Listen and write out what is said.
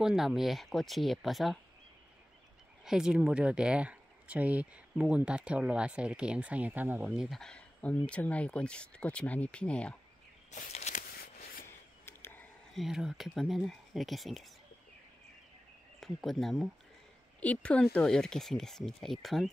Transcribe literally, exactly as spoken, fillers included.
꽃나무에 꽃이 예뻐서 해질 무렵에 저희 묵은 밭에 올라와서 이렇게 영상에 담아봅니다. 엄청나게 꽃이, 꽃이 많이 피네요. 이렇게 보면은 이렇게 생겼어요. 분꽃나무. 잎은 또 이렇게 생겼습니다. 잎은.